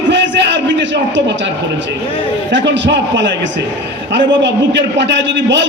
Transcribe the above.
হয়েছে আর বিদেশে অর্থ পাচার করেছে, এখন সব পালায় গেছে। আরে বাবা, বুকের পাটায় যদি বল।